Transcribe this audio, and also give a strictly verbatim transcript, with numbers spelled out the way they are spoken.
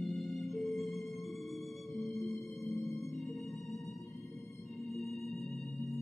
(no speech)